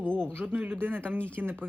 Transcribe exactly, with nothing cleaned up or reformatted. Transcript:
У жодної людини там нігті не.